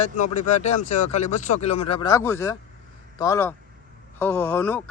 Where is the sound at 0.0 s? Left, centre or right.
Left.